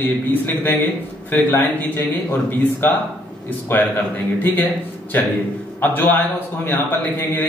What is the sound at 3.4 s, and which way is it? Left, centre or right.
A man's voice, left.